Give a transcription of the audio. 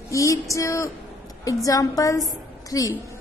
Each examples 3.